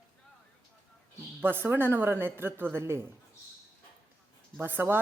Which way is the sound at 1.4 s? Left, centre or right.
Right.